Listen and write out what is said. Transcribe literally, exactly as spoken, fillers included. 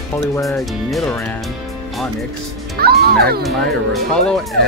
Poliwag, Nidoran, Onix, Magnemite, Oricorio,